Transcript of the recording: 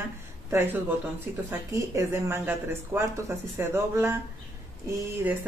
Trae sus botoncitos aquí, es de manga 3/4, así se dobla y de este